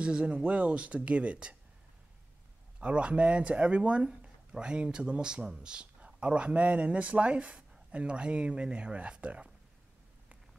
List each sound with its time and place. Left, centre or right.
0.0 s speech: right
2.8 s speech: right